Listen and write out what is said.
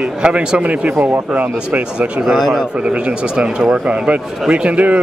Having so many people walk around the space is actually very hard for the vision system to work on. But we can do